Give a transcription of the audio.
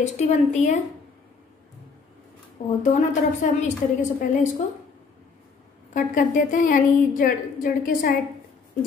Tasty बनती है। और दोनों तरफ से हम इस तरीके से पहले इसको कट कर देते हैं, यानी जड़ के साइड।